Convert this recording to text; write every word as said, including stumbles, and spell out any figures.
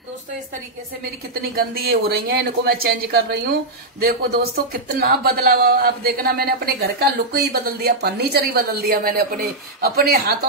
दोस्तों इस तरीके से मेरी कितनी गंदी ये हो रही है, इनको मैं चेंज कर रही हूँ। देखो दोस्तों कितना बदलाव आप देखना, मैंने अपने घर का लुक ही बदल दिया, फर्नीचर ही बदल दिया मैंने अपने अपने हाथों।